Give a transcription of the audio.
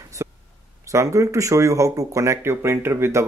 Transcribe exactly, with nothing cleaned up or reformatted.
So, so I'm going to show you how to connect your printer with the